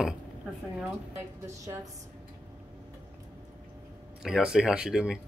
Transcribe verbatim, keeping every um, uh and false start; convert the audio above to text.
Just so you know. Like the chef's. Y'all see how she do me?